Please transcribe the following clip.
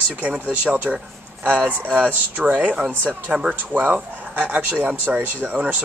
Who came into the shelter as a stray on September 12th. Actually, I'm sorry, she's an owner.